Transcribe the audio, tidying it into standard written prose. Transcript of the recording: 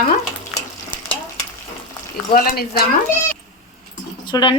ఈ గోలనిద్దాము. చూడండి.